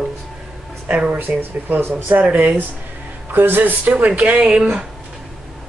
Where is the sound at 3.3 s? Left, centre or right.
Right.